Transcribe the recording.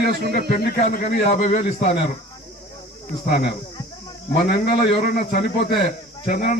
చేసుకుంటే పెళ్లి కానుకని 50,000 ఇస్తాన్నారు. మన ఎండలో ఎవరైనా చనిపోతే చంద్రన్న.